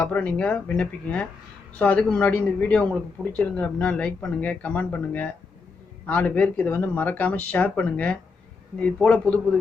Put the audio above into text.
அப்புறம் நீங்கள் விண்ணப்பிக்குங்க. ஸோ அதுக்கு முன்னாடி இந்த வீடியோ உங்களுக்கு பிடிச்சிருந்து அப்படின்னா லைக் பண்ணுங்கள், கமெண்ட் பண்ணுங்கள், 4 பேருக்கு இதை வந்து மறக்காமல் ஷேர் பண்ணுங்கள். இது போல் புது புது.